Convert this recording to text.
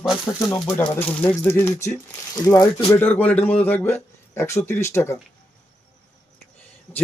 Price থাকছে 90 টাকা। দেখুন, নেক্সট দেখিয়ে দিচ্ছি, এগুলো আরেকটু বেটার কোয়ালিটির মধ্যে থাকবে, 130 টাকা।